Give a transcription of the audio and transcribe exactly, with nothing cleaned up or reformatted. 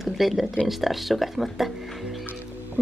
Little Twin Stars sukat, mutta.